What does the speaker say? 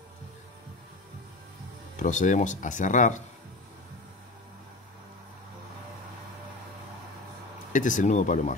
Procedemos a cerrar. Este es el nudo palomar.